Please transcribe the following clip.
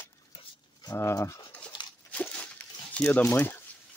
A tia da mãe.